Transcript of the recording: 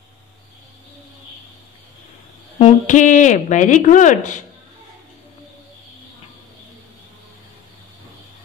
Okay, very good.